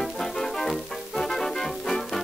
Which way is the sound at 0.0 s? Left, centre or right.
Centre.